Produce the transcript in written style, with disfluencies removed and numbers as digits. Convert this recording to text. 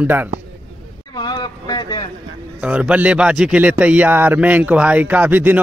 और बल्लेबाजी के लिए तैयार मयंक भाई काफी दिनों।